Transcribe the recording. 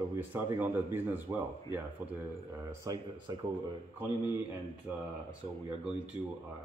So we are starting on that business as well, yeah, for the cycle economy, and so we are going to